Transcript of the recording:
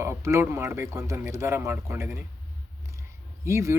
Upload ಮಾಡಬೇಕು ಅಂತ ನಿರ್ಧಾರ ಮಾಡ್ಕೊಂಡಿದ್ದೀನಿ. ಈ.